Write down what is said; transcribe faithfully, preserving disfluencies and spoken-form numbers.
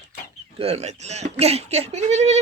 Görmediler. Gel gel. Bili bili bili.